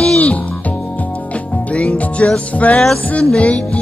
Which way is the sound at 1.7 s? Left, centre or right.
Left.